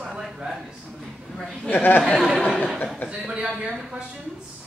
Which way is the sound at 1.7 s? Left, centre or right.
Left.